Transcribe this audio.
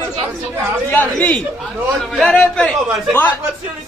Yasmin, peraí, peraí.